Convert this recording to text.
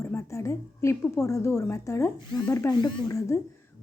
ஒரு method, clip போடுறது ஒரு method, rubber band போடுறது.